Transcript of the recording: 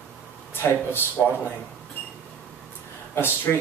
Type of swaddling. A straight